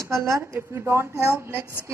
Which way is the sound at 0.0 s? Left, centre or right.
Right.